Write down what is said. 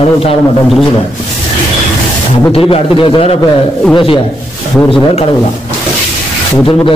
கடவுள் சாக மாட்டான்னு சொல்லி சொல்றாங்க. அப்போ திருப்பி அடுத்து கேட்கிறார். அப்போ யோசியா ஒரு சொல்றார் கடவுள் தான். அப்போ திரும்ப.